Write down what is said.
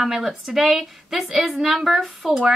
On my lips today. This is number 4.